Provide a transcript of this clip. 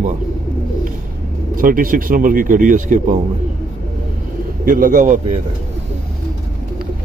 36 number की कड़ी है इसके पाँव में, ये लगा हुआ पेड़ है।